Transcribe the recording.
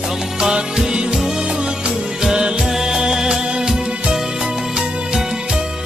Chompa tui hudu gele.